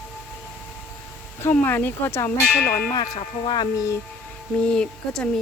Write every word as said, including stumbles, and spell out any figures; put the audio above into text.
เข้ามานี่ก็จะไม่ค่อยร้อนมากค่ะ เพราะว่ามีมีก็จะมี